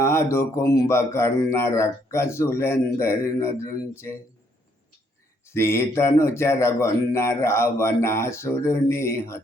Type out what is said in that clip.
నాదు కుంభకర్ణ రక్కసులెందరిన దృంచే సీతను చెరగొన్న రావణాసురుని.